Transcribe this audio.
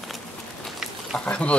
I can't believe.